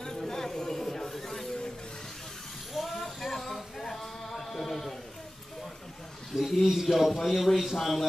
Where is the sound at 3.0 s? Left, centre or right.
Centre.